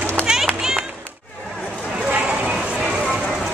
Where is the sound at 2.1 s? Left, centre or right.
Right.